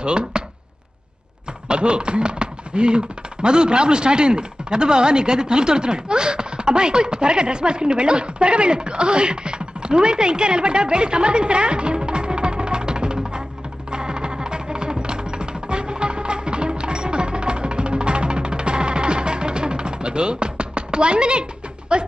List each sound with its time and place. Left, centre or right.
0.0 s speech: right
1.7 s chopping: right
3.4 s speech: right
13.8 s music: right